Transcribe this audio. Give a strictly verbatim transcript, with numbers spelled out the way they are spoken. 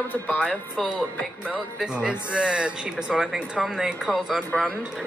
Able to buy a full big milk. This Oh, is the cheapest one, I think, Tom, the Coles own brand.